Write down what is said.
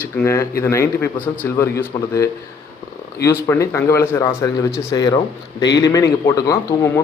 வச்சுக்கோங்க. இது 95% silver use பண்ணுறது. யூஸ் பண்ணி தங்க வேலை செய்கிற ஆசாரிங்களை வச்சு செய்கிறோம். டெய்லியுமே நீங்கள் போட்டுக்கலாம். தூங்கும் போது.